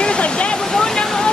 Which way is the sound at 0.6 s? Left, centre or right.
Centre.